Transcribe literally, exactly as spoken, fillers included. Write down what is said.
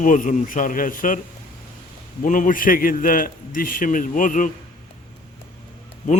Bozulmuş arkadaşlar. Bunu bu şekilde dişimiz bozuk. Bunu